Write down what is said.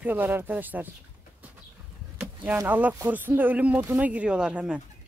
Yapıyorlar arkadaşlar. Yani Allah korusun da ölüm moduna giriyorlar hemen.